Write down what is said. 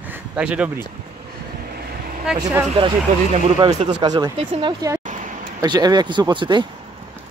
Takže dobrý. Takže Tak čau. Pocity radši to říct nebudu, protože byste to zkazili. Teď jsem tam chtěla. Takže Evi, jaký jsou pocity?